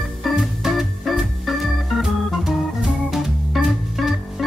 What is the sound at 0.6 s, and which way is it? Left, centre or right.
Organ, centre.